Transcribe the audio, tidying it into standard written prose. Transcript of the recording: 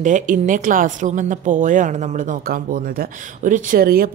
In A class room എന്ന പോയമാണ് നമ്മൾ നോക്കാൻ പോകുന്നത്. ഒരു ചെറിയ